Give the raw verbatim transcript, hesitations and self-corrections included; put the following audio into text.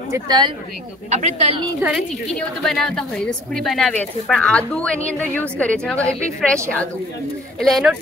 જે તલ, આપણે તલની ઘરે ચીક્કી એવું તો બનાવતા હોઈએ છે, સુખડી બનાવીએ છીએ, પણ આદુ એની અંદર યુઝ કરીએ છીએ, એ બી ફ્રેશ આદુ, એટલે એનો.